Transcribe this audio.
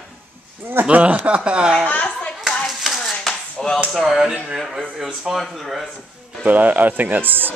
I asked like 5 times. Oh, well, sorry, I didn't. It was fine for the rehearsal. But I think that's.